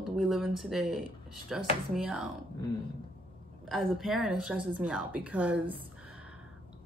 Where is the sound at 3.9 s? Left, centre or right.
Centre.